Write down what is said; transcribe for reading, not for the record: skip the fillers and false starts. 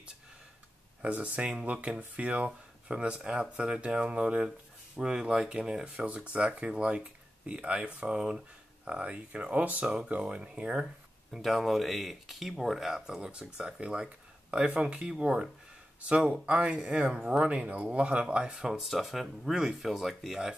Has the same look and feel from this app that I downloaded. Really liking it. It feels exactly like the iPhone. You can also go in here and download a keyboard app that looks exactly like the iPhone keyboard. So I am running a lot of iPhone stuff, and it really feels like the iPhone.